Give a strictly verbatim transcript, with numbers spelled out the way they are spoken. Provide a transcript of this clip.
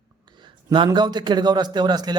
नांदगाव ते केडगाव रस्त्यावर असलेल्या.